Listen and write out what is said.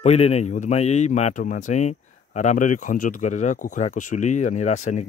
पहिले नै हिउँदमा यही माटोमा चाहिँ राम्ररी खनजोत गरेर कुखुराको सुली अनि रासायनिक।